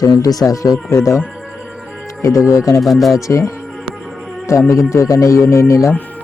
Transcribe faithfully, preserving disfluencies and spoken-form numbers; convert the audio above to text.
চ্যানেলটি সাবস্ক্রাইব করে দাও। এই দেখো, এখানে বান্ধা আছে। তো আমি কিন্তু এখানে ইয়ে নিয়ে নিলাম।